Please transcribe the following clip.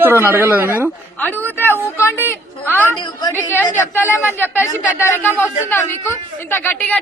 అని అడగలేదా మీరు? అడిగితే ఊకోండి, మీకేం చెప్తలేమని చెప్పేసి పెద్దరికం వస్తుందా మీకు ఇంత గట్టిగా?